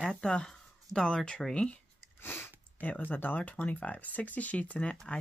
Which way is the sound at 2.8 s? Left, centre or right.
Left.